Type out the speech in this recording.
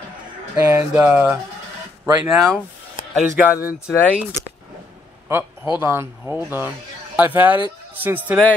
And right now, I just got it in today. Oh, hold on, hold on. I've had it since today.